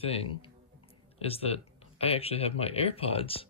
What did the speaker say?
Thing is that I actually have my AirPods.